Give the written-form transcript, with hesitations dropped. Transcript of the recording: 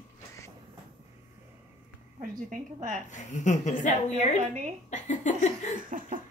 What did you think of that? Is that weird? Funny?